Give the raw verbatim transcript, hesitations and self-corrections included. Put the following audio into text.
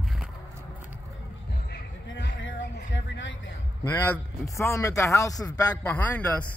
They've been out here almost every night now. Yeah, I saw them at the houses back behind us.